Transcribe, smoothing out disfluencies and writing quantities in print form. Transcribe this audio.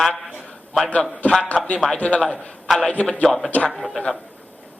ก มันก็ชักคำนี้หมายถึงอะไร อะไรที่มันหย่อนมันชักหมดนะครับ